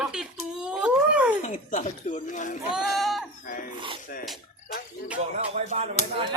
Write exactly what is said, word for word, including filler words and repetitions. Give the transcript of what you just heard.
ติดตูด บอกแล้วเอาไว้บ้านเอาไว้บ้าน